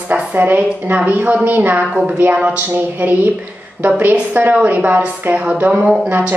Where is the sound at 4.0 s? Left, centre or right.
Right.